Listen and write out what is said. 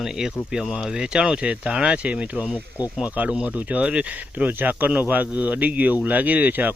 1 રૂપિયામાં વેચાણો છે. ધાણા છે મિત્રો, અમુક કોકમાં કાળું મોઢું છે મિત્રો, ઝાકળનો ભાગ અડી ગયો એવું લાગી રહ્યો છે. આ.